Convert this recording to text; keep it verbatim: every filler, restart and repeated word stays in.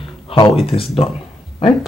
how it is done, right?